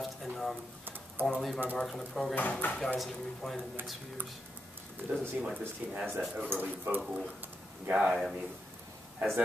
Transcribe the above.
And I want to leave my mark on the program and the guys that are going to be playing in the next few years. It doesn't seem like this team has that overly vocal guy. I mean, has that